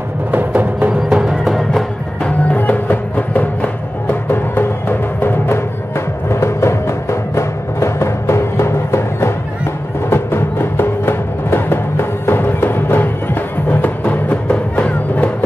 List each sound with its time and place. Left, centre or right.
0.5 s music: right
1.2 s music: centre
2.2 s music: left